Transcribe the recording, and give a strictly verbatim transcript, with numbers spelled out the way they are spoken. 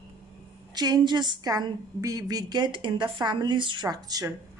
Changes can be we get in the family structure.